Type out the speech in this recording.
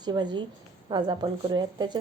भाजी आज आपण करूयात. त्याच्या.